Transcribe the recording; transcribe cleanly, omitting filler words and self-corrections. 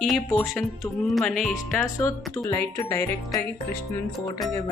ಈ ಪೋರ್ಷನ್ ತುಂಬಾ ಇಷ್ಟ. ಸೊ ಲೈಟು ಡೈರೆಕ್ಟಾಗಿ ಕೃಷ್ಣನ ಫೋಟೋಗೆ.